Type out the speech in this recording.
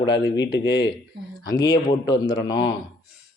கூடாது வீட்டுக்கு, அங்கேயே போட்டு வந்துடணும்.